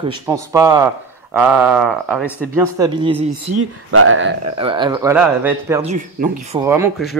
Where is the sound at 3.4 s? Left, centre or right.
Right.